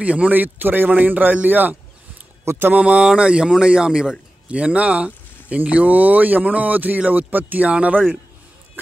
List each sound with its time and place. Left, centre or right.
0.0 s a man's voice: right
2.7 s a man's voice: centre